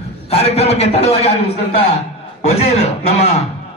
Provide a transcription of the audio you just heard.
ಕಾರ್ಯಕ್ರಮಕ್ಕೆ ತಡವಾಗಿ ಆಗಮಿಸಿದಂತ ವಜೀರ್ ನಮ್ಮ.